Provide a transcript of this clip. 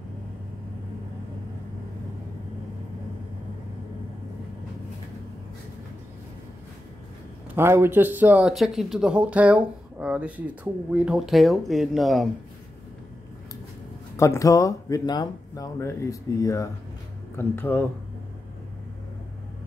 All right, we just check into the hotel. This is Thu Win Hotel in Cần Thơ, Vietnam. Down there is the Cần Thơ.